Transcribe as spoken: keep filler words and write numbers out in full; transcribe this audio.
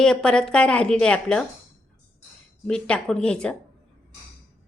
हे परत काय राहिलेलं आहे आपलं, मीठ टाकून घ्यायचं.